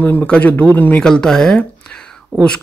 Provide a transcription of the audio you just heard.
का जो दूध निकलता है। उस।